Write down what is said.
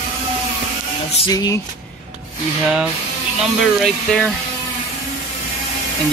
Let's see, we have the number right there. And